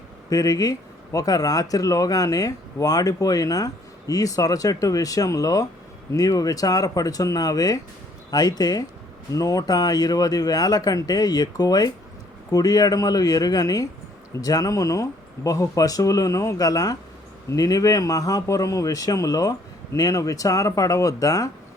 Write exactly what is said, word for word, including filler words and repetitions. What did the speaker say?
పెరిగి ఒక రాత్రిలోగానే వాడిపోయిన ఈ సొరచెట్టు విషయంలో నీవు విచారపడుచున్నావే. అయితే నూట ఇరువది వేల కంటే ఎక్కువై కుడి ఎడమలు ఎరుగని జనమును బహు పశువులను గల నినివే మహాపురము విషయములో నేను విచారపడవద్దా?